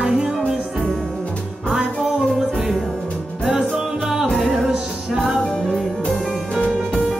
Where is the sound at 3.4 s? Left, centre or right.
Centre.